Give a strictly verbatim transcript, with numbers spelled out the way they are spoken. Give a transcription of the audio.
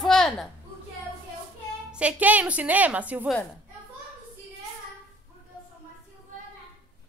Silvana? O que, o que, o que? Você quer ir no cinema, Silvana? Eu vou no cinema porque eu sou uma Silvana.